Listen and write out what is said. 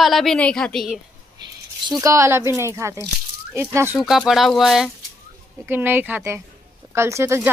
वाला भी नहीं खाती ये, सूखा वाला भी नहीं खाते। इतना सूखा पड़ा हुआ है लेकिन नहीं खाते। कल से तो।